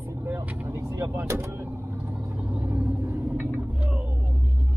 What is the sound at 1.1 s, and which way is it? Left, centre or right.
Vehicle, right.